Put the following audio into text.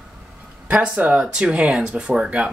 Past two hands before it got